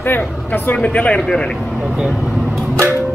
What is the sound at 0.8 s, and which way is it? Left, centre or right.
Speech, left.